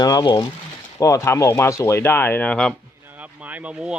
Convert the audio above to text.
นะครับผมก็ทำออกมาสวยได้นะครับ ไม้มะม่วง